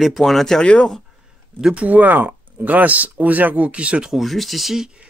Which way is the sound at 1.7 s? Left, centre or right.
Right.